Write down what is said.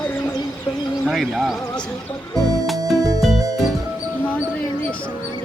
ಚೆನ್ನಾಗಿದ್ಯಾ? ನೋಡ್ರಿ ಇಲ್ಲಿ ಎಷ್ಟು.